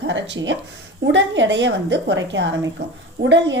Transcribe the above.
கரைச்சி உடல் எடையை வந்து குறைக்க ஆரம்பிக்கும். உடல்.